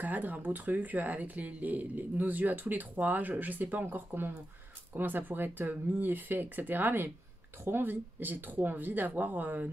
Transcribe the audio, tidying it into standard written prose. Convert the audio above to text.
Cadre, un beau truc avec nos yeux à tous les trois. Je sais pas encore comment ça pourrait être mis et fait, etc. Mais trop envie. J'ai trop envie d'avoir.